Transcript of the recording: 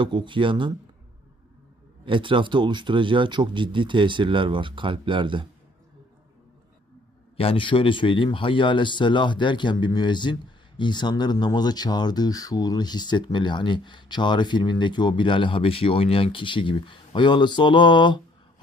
Okuyanın etrafta oluşturacağı çok ciddi tesirler var kalplerde. Yani şöyle söyleyeyim, hayyâle selah derken bir müezzin insanları namaza çağırdığı şuurunu hissetmeli. Hani Çağrı filmindeki o Bilal-i Habeşi'yi oynayan kişi gibi. Hayyâle salah.